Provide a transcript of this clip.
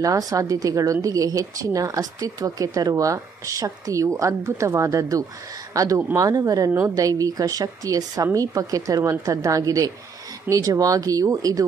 ಸಾಧ್ಯತೆಗಳೊಂದಿಗೆ ಹೆಚ್ಚಿನ ಅಸ್ತಿತ್ವಕ್ಕೆ ತರುವ ಶಕ್ತಿಯು ಅದ್ಭುತವಾದದ್ದು. ಅದು ಮಾನವರನ್ನು ದೈವಿಕ ಶಕ್ತಿಯ ಸಮೀಪಕ್ಕೆ ತರುವಂಥದ್ದಾಗಿದೆ. ನಿಜವಾಗಿಯೂ ಇದು.